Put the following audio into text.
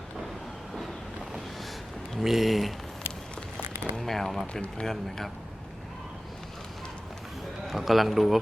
มี น้องแมวมาเป็นเพื่อนนะครับ เรากำลังดูว่า